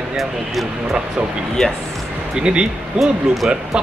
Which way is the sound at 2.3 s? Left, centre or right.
Centre.